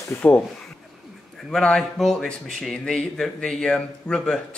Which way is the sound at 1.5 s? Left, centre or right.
Centre.